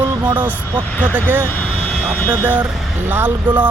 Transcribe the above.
Motors পক্ষ থেকে আপনাদের লাল গোলাপ।